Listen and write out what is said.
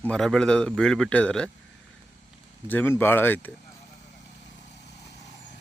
ಮರ ಬೆಳೆದ ಬೀಳ್ಬಿಟ್ಟಿದ್ದಾರೆ. ಜಮೀನು ಭಾಳ ಐತೆ.